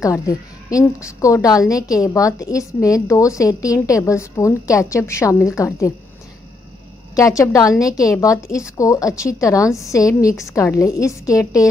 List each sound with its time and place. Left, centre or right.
0.0 s a woman's voice: centre
7.2 s a woman's voice: centre